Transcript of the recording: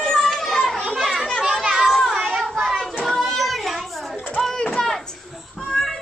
Oh, but.